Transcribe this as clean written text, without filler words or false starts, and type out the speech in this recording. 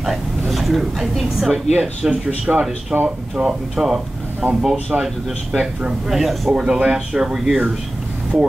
That's true. I think so. But yet, Sister Scott has taught and taught and taught on both sides of this spectrum Right. Yes. over the last several years.